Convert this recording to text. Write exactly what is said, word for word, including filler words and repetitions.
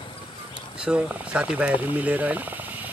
यसो साथीभाइहरू मिलेर होइन।